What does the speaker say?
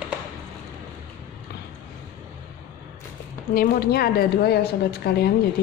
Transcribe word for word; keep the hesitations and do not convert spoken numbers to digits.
Ini murnya ada dua ya sobat sekalian, jadi